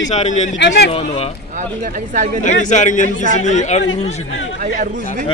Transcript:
Sarr ngeen di gis noonu waa. Waaw, gis ngeen Adji Sarr ngeen. Adji Sarr ngeen gis nii ak rouge bi. Ay rouge bi.